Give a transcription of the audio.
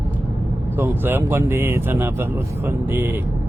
ส่งเสริมคนดีสนับสนุนคนดี